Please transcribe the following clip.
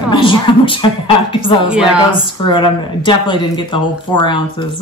I measured how much I had because I was like, oh, screw it. I definitely didn't get the whole 4 ounces.